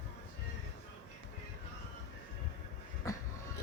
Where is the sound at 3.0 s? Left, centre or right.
Centre.